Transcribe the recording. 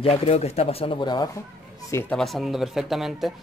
Ya creo que está pasando por abajo. Sí, está pasando perfectamente.